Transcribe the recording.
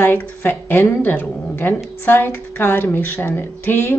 Zeigt Veränderungen, zeigt karmischen Themen.